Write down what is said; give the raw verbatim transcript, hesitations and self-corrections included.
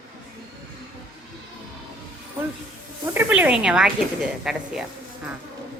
முற்றுப்புள்ளி வைங்க வாக்கியத்துக்கு கடைசியாக. ஆ.